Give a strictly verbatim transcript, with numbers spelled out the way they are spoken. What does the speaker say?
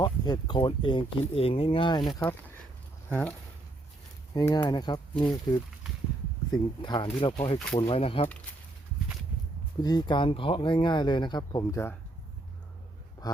าะเห็ดโคนเองกินเองง่าย ๆนะครับ ฮะ ง่ายๆนะครับ นี่คือ สิ่งฐานที่เราเพาะเห็ดโคนไว้นะครับ วิธีการเพาะง่าย ๆเลยนะครับ ผมจะ